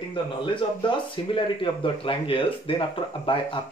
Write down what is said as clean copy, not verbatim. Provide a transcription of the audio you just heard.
The knowledge of the similarity of the triangles, then after by